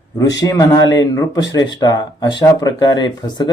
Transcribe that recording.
ऋषी म्हणाले, नृपश्रेष्ठा, अशा प्रकारे फसगत.